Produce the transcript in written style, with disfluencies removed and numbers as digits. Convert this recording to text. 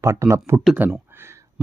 పట్టణ పుట్టుకను.